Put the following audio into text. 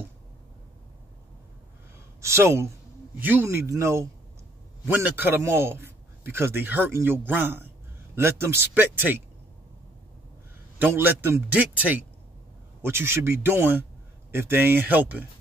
So you need to know when to cut them off because they hurting your grind. Let them spectate. Don't let them dictate what you should be doing if they ain't helping.